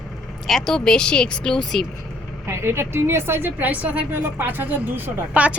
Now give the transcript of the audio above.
এত বেশি এক্সক্লুসিভ। হ্যাঁ, এটা টিনিয়া সাইজের প্রাইসটা থাকবে হলো 5200 টাকা।